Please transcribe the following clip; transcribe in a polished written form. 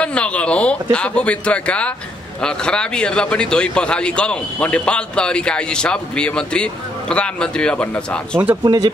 नगरौँ, आफूभित्रका खराबीहरूलाई पनि धोई पखाली गरौँ। म नेपाल प्रहरीका आइजी साहब, गृहमन्त्री, प्रधानमन्त्रीलाई भन्न चाहन्छु। हुन्छ पुण्यजी।